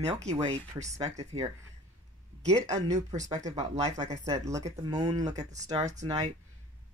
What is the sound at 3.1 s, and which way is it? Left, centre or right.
Speech, centre.